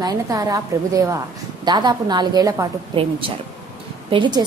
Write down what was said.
నయనతార, ప్రభుదేవ దాదాపు 4 ఏళ్ల పాటు ప్రేమించారు. పెళ్లి.